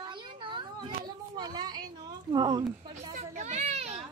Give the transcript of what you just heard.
Ayun, oh. Akala mo wala eh, no? Oo. Pag nasa labas ka.